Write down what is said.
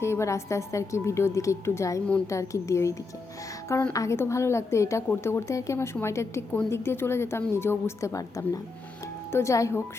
এবার আস্তে আস্তে আর কি ভিডিওর দিকে একটু যাই, মনটা আর কি দিয়ে ওই দিকে। কারণ আগে তো ভালো লাগতো, এটা করতে করতে আর কি আমার সময়টা ঠিক কোন দিক দিয়ে চলে যেত আমি নিজেও বুঝতে পারতাম না। তো যাই হোক।